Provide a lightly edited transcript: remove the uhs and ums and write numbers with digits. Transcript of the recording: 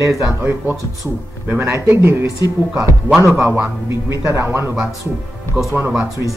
Less than or equal to 2. But when I take the reciprocal, 1 over 1 will be greater than 1 over 2 because 1 over 2 is